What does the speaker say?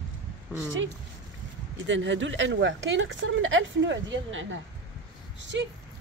شتي؟ إذا هادو الأنواع، كاين أكثر من 1000 نوع ديال النعناع. شتي؟